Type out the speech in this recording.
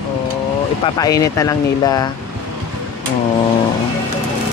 Oh, ipapainit na lang nila. Oh.